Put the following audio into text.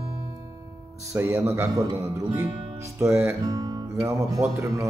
sa jednog akorda na drugi, što je veoma potrebno.